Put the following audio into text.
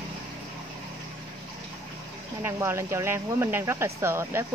Nó đang bò lên chậu lan. Quế Minh đang rất là sợ bé.